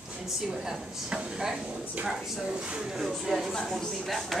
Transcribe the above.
And see what happens, okay? All right, so yeah, you might want to lean back, right?